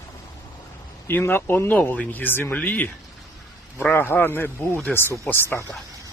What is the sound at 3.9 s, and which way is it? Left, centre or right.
A man's voice, left.